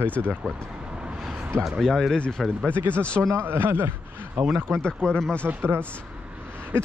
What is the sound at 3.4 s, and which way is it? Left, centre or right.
Speech, right.